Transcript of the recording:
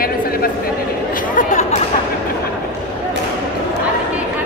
Meron sa labas pwede rin.